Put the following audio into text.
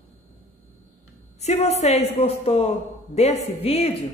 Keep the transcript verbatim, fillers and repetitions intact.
Se vocês gostou desse vídeo,